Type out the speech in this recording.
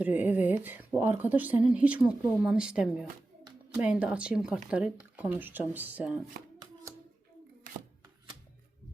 Evet, bu arkadaş senin hiç mutlu olmanı istemiyor. Ben de açayım kartları, konuşacağım size.